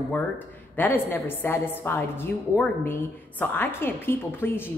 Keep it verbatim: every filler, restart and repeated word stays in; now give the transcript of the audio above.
Worked. That has never satisfied you or me. So I can't people please you.